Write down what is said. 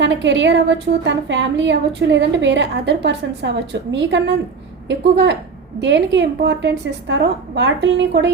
తన కెరియర్ అవ్వచ్చు, తన ఫ్యామిలీ అవ్వచ్చు, లేదంటే వేరే అదర్ పర్సన్స్ అవ్వచ్చు, మీకన్నా ఎక్కువగా దేనికి ఇంపార్టెన్స్ ఇస్తారో వాటిల్ని కూడా.